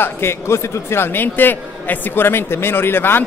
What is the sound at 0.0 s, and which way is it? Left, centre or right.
Speech, left.